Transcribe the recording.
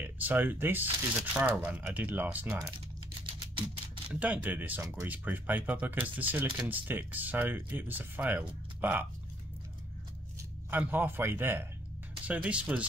So this is a trial run I did last night. And don't do this on greaseproof paper because the silicone sticks, so it was a fail, but I'm halfway there. So this was